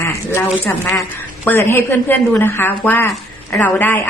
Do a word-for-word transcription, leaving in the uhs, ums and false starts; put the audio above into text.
เราจะมาเปิดให้เพื่อนๆดูนะคะว่าเราได้